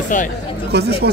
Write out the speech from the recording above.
Because this one.